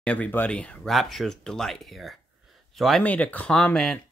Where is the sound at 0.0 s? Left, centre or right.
Left.